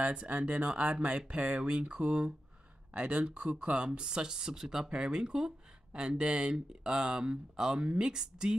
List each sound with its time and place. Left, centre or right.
0.0 s speech: right